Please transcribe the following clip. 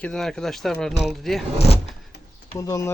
Eden arkadaşlar var ne oldu diye. Bunu da onlara.